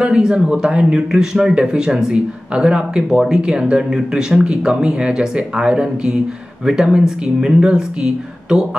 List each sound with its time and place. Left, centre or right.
0.0 s a man's voice: centre